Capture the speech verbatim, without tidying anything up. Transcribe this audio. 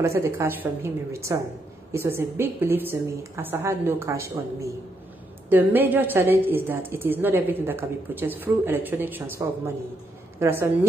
Collected the cash from him in return. It was a big relief to me as I had no cash on me. The major challenge is that it is not everything that can be purchased through electronic transfer of money. There are some.